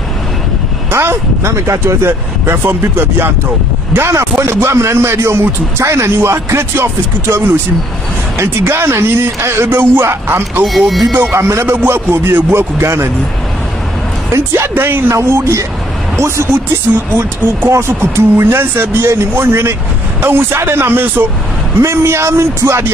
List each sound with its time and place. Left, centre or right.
0.9 s speech: right
10.6 s speech: centre
11.3 s speech: right
14.7 s speech: right